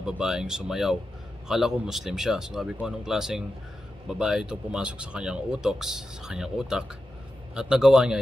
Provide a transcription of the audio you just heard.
Babaeng sumayaw. Akala ko Muslim siya. So sabi ko, anong klaseng babae ito pumasok sa kanyang utoks, sa kanyang utak? At nagawa niya.